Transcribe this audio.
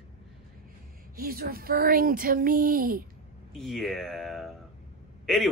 He's referring to me. Yeah. Anyway.